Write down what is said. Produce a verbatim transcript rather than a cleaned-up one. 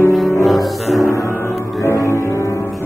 The sounding.